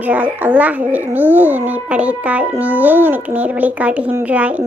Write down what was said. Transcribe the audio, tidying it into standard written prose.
என்றால், அல்லாஹ்வே, நீயே என்னை படைத்தாய், நீயே எனக்கு நேர்வழி காட்டுகின்றாய்.